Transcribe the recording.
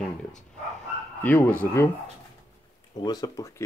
Mesmo. E usa, viu? Usa porque